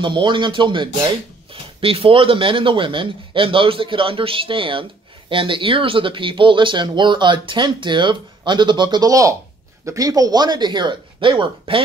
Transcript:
The morning until midday, before the men and the women, and those that could understand, and the ears of the people, listen, were attentive unto the book of the law. The people wanted to hear it. They were paying.